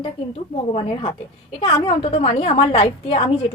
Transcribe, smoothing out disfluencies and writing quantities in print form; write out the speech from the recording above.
কিন্তু ভগবানের হাতে। এটা আমি অন্তত মানি, আমার লাইফ দিয়ে আমি যেটুকু।